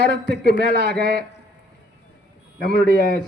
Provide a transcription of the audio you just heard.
நேரத்துக்கு மேலாக நம்மளுடைய.